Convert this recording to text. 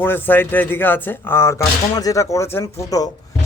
উপরের সাইডটা এদিকে আছে। আর কাস্টমার যেটা করেছেন ফুটো,